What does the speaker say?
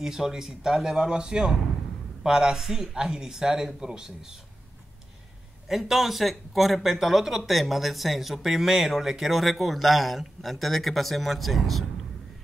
Y solicitar la evaluación para así agilizar el proceso. Entonces, con respecto al otro tema del censo, primero le quiero recordar, antes de que pasemos al censo,